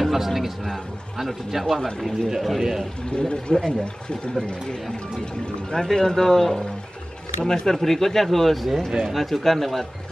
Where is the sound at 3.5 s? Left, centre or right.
Left.